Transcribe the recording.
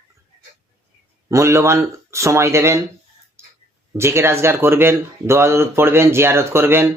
মূল্যবান সময় দেবেন, জেকের আজগার করবেন, দোয়া দরুদ পড়বেন, জিয়ারত করবেন।